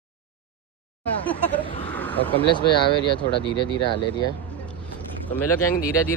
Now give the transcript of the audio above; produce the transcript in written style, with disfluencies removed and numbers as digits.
और कमलेश भाई आवे रिया, थोड़ा धीरे धीरे हाले रिया। तो मैं लोग कहेंगे धीरे धीरे।